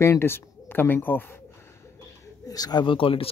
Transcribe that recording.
Paint is coming off. I will call it.